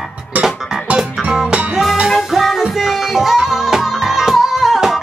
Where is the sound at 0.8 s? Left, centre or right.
Right.